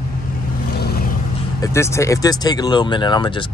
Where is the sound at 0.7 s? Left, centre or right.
Left.